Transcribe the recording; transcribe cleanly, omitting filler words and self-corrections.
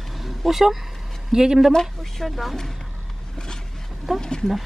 Все, едем домой? Все, да. Да.